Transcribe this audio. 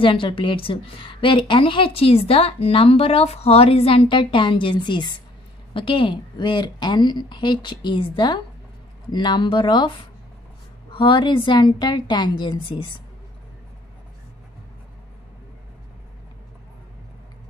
Horizontal plates, where NH is the number of horizontal tangencies. Okay, where NH is the number of horizontal tangencies.